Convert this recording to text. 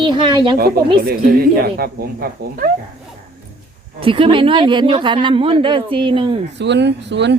5 หยังคือบ่มี ขอเบิ่งตัวเลขเลยจ้าครับผม ครับผม สิคือแม่นวลเห็นอยู่ขันน้ำมนต์เด้อ 41 0 0